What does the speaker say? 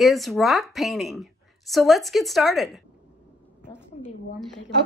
Is rock painting. So let's get started. That's gonna be one big.